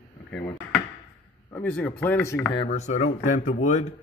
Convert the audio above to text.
Okay, I'm using a planishing hammer so I don't dent the wood.